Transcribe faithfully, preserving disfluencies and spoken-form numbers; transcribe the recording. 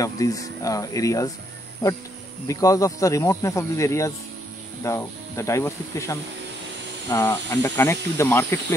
Of these uh, areas, but because of the remoteness of these areas, the, the diversification uh, and the connect with the marketplace.